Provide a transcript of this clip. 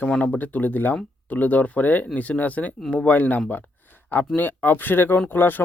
ইকামা নাম্বারটি তুলে দিলাম। তুলে দেওয়ার পরে নিচে আছে মোবাইল নাম্বার। আপনি অফশোর অ্যাকাউন্ট খোলার সময়।